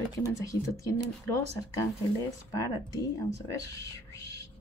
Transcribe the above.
Qué mensajito tienen los arcángeles para ti. Vamos a ver.